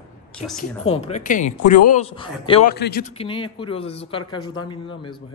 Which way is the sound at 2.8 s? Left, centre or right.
Left.